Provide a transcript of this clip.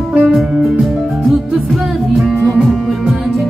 Tutto è sparito, quel magico.